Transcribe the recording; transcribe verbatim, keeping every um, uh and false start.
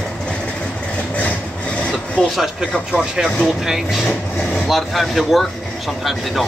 The full-size pickup trucks have dual tanks. A lot of times they work, sometimes they don't.